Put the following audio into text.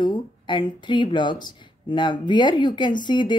2 and 3 blocks. Now where you can see this.